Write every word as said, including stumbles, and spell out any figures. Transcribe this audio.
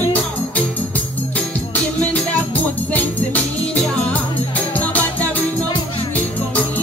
Give me that good sense of me, yeah. Nobody bring no bush.